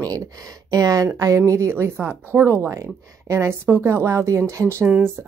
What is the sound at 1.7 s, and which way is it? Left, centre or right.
Speech, right.